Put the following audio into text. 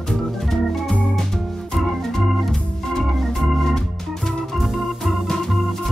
(no speech)